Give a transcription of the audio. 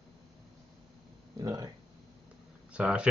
No. So I feel.